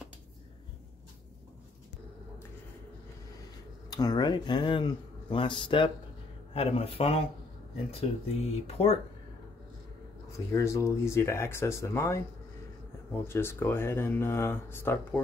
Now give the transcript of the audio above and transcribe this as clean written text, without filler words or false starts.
All right, and last step, added my funnel into the port. Hopefully yours is a little easier to access than mine. We'll just go ahead and start pouring.